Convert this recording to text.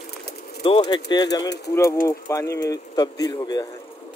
2 hectare ज़मीन पूरा वो पानी में तब्दील हो गया है।